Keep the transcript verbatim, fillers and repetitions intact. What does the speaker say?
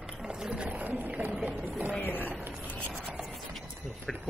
Let me see if I can get this layer. Pretty cool.